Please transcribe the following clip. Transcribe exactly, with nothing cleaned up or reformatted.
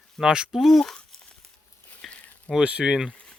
Наш плуг. Ось він.